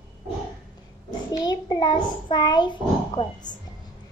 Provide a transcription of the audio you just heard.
3 plus 5 equals.